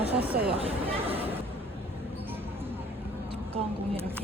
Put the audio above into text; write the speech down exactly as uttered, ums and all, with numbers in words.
샀어요. 저가항공 이렇게.